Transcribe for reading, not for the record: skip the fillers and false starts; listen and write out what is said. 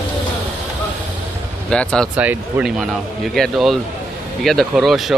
That's outside Purnima now. You get the Korošo